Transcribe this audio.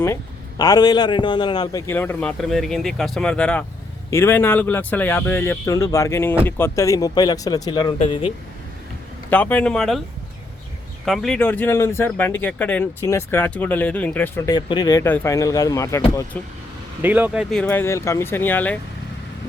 6240 kilometre మాత్రమే తిరిగింది. Customer ధర 24,50,000 చెప్తుండు. బార్గెనింగ్ ఉంది. కొత్తది 30 లక్షల చిల్లర ఉంటుంది. ఇది top end model, complete original ఉంది సార్. బండికి ఎక్కడ చిన్న స్క్రాచ్ కూడా లేదు. ఇంట్రెస్ట్ ఉంటే చెప్పురి. రేట్ అది ఫైనల్ కాదు, మాట్లాడుకోవచ్చు. డీలోకి అయితే 25,000 కమిషన్ ఇవ్వాలి.